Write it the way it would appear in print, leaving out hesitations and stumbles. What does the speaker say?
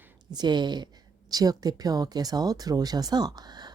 이제 지역 대표께서 들어오셔서.